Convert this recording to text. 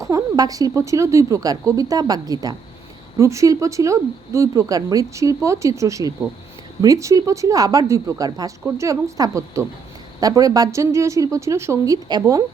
তখন বাকশিল্প ছিল দুই প্রকার, কবিতা, বাগ্মিতা। রূপশিল্প ছিল দুই প্রকার, মৃৎশিল্প, চিত্রশিল্প। মৃৎশিল্প ছিল আবার দুই প্রকার, ভাস্কর্য এবং স্থাপত্য। তারপরে বাহ্যেন্দ্রীয় শিল্প ছিল সঙ্গীত এবং